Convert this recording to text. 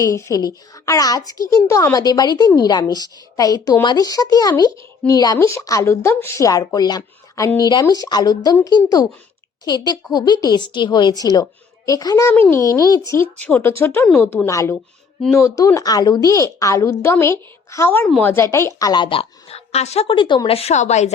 ফেলি। আর আজকে কিন্তু আমাদের বাড়িতে নিরামিষ, তাই তোমাদের সাথে আমি নিরামিষ আলুর দম শেয়ার করলাম। আর নিরামিষ আলুর দম কিন্তু খেতে খুবই টেস্টি হয়েছিল। এখানে আমি নিয়ে নিয়েছি ছোট ছোট নতুন আলু। নতুন আলু দিয়ে আলুর দমে খাওয়ার মজাটাই আলাদা। আশা করি তোমরা সবাই।